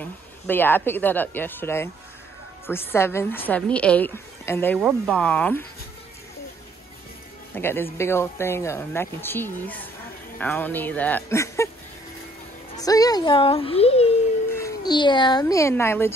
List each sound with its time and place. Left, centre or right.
0.0 s speech: centre
7.5 s speech: centre
12.7 s speech: centre